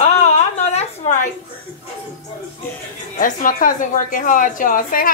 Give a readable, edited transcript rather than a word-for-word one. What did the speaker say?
Oh, I know that's right. That's my cousin working hard, y'all. Say hi.